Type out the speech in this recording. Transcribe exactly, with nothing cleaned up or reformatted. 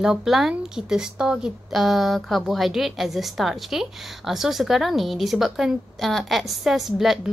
Kalau plant, kita store kita, uh, carbohydrate as a starch, okay? Uh, so sekarang ni disebabkan uh, excess blood.